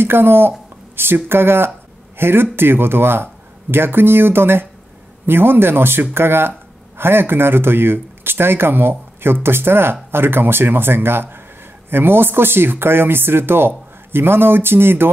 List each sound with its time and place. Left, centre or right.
0.0 s speech: right